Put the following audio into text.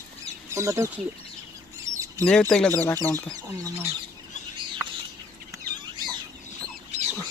ఉందటే వచ్చింది. దేవి తగిలేదు, అక్కడ ఉంటుంది.